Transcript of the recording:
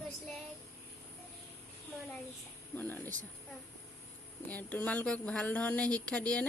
গৈছিলে মনালিছা। মনালিছা। তোমালোকক ভাল ধৰণে শিক্ষা দিয়েনে?